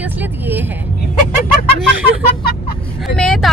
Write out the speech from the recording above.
असलियत ये है। मैं।